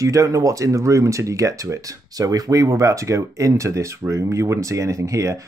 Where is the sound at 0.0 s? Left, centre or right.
Right.